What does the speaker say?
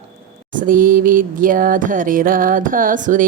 Shri Vidyadhari Radha.